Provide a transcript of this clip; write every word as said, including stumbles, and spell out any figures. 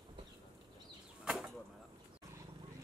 มาตำรวจมาแล้ว